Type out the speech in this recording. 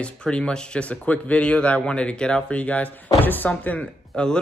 It's pretty much just a quick video that I wanted to get out for you guys. Just something a little.